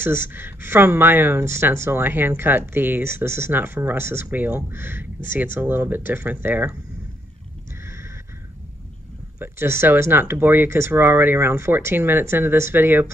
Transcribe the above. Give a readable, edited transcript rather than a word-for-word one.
This is from my own stencil. I hand cut these. This is not from Russ's wheel. You can see it's a little bit different there. But just so as not to bore you, because we're already around 14 minutes into this video,